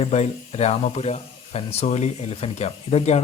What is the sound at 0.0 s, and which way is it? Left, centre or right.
Speech, left.